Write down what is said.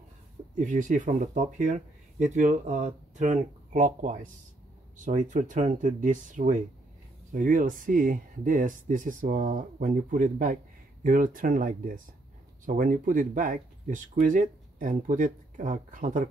If you see from the top here, it will turn clockwise. So it will turn to this way. So you will see this is when you put it back, it will turn like this. So when you put it back, you squeeze it and put it counter.